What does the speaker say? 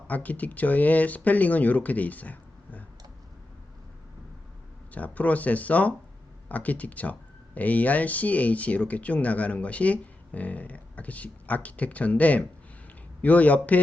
아키텍처의 스펠링은 이렇게 돼 있어요. 자, 프로세서 아키텍처 ARCH 이렇게 쭉 나가는 것이 아키텍처인데 요 옆에.